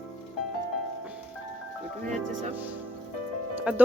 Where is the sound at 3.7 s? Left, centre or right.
Centre.